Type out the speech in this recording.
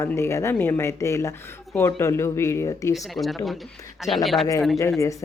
ఉంది కదా. మేమైతే ఇలా ఫోటోలు వీడియో తీసుకుంటూ చాలా బాగా ఎంజాయ్ చేసాం.